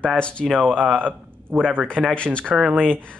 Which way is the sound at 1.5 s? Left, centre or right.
Centre.